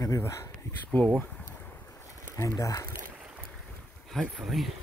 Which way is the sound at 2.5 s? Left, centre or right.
Left.